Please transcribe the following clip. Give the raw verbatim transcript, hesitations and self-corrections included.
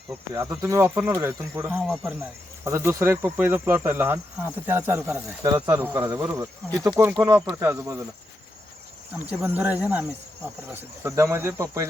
Okay, आता तुम्ही वापरणार का इथून पुढं? हा, वापरणार आहे. आता दुसरा एक पपईचा प्लॉट आहे लहान. हा, आता त्याला चालू करायचं आहे. त्याला चालू करायचं, बरोबर. इथं कोण कोण वापरते आजूबाजूला? आमचे बंधुराजे ना, आम्हीच वापरत असेल. सध्या म्हणजे पपई.